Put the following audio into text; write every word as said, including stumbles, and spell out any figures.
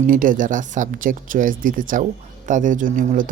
ইউনিটে যারা subject choice দিতে চাও, তাদের জন্য মূলত।